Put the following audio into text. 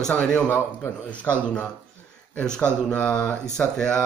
Esan genion, ba, bueno, euskalduna izatea.